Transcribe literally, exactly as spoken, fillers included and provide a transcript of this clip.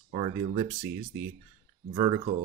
or the ellipses, the vertical.